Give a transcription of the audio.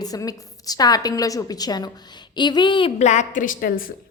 మీకు స్టార్టింగ్లో చూపించాను. ఇవి బ్లాక్ క్రిస్టల్స్.